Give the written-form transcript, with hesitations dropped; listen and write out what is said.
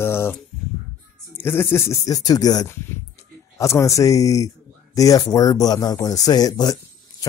It's too good. I was going to say the F word, but I'm not going to say it. But.